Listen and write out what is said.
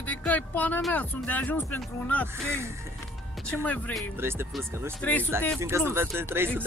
De cai, pana mea, sunt de ajuns pentru un A3. Ce mai vrei? 300 plus, că nu știu 300 exact. Știm că sunt peste 300.